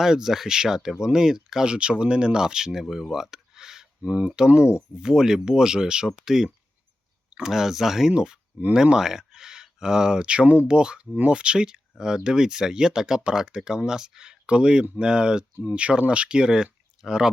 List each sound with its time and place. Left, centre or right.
0.0 s speech: centre
1.6 s speech: right
2.9 s a sound: centre
4.0 s speech: right; by 6.5 s centre
7.3 s a sound: right
7.5 s speech: centre